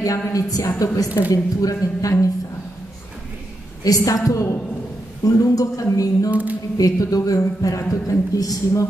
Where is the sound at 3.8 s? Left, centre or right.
Left.